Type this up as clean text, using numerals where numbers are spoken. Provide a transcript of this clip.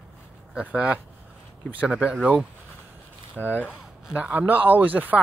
affair. Gives you a bit of room. Now, I'm not always a fan.